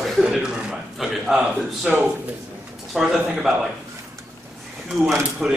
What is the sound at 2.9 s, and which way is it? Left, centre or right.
Speech, centre.